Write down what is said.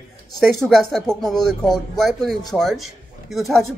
Stage 2 grass type Pokemon ability called Ripening Charge. You can attach